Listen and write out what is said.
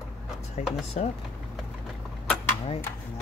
Tighten this up. All right.